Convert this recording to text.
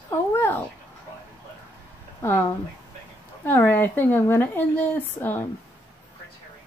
Oh well. Alright, I think I'm gonna end this.